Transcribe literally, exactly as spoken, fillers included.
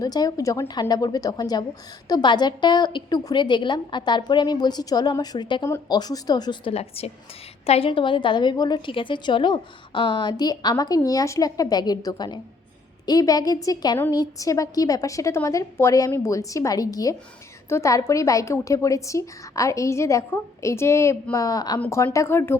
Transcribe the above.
যাই হোক, যখন ঠান্ডা পড়বে তখন যাব। তো বাজারটা একটু ঘুরে দেখলাম, আর তারপরে আমি বলছি চলো, আমার শরীরটা কেমন অসুস্থ অসুস্থ লাগছে। তাই জন্য তোমাদের দাদাভাই বললো ঠিক আছে চলো। দিয়ে আমাকে নিয়ে আসলো একটা ব্যাগের দোকানে। এই ব্যাগের যে কেন নিচ্ছে বা কী ব্যাপার সেটা তোমাদের পরে আমি বলছি বাড়ি গিয়ে। তো তারপরেই বাইকে উঠে পড়েছি। আর এই যে দেখো, এই যে ঘণ্টাঘর।